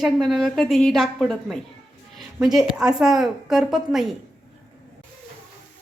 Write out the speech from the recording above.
शेंगदाण्याला कधीही डाग पडत नाही, म्हणजे असा करपत नाही.